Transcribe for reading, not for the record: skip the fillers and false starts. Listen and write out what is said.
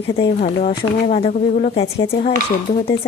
খেতেই ভালো। অসময়ে বাঁধাকপিগুলো ক্যাচক্যাচে হয়, সেদ্ধ হতে।